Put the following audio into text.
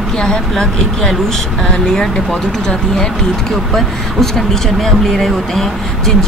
क्या है, प्लग एक yellowish layer deposit हो जाती है टीथ के ऊपर, उस कंडीशन में हम ले रहे होते हैं।